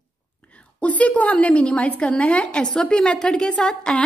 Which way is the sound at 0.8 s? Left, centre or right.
Left.